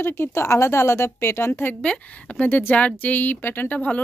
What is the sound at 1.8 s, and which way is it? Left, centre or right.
Speech, centre.